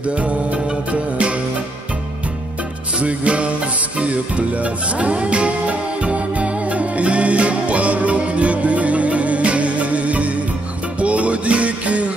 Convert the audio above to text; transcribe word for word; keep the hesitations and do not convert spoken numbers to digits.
Когда-то цыганские пляски и пару гнедых полудиких.